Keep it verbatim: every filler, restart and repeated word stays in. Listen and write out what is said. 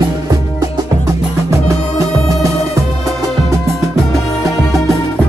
(no speech)